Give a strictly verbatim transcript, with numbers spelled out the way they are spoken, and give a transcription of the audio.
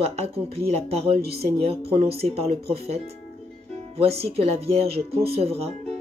Accomplie la parole du Seigneur prononcée par le prophète. Voici que la Vierge concevra.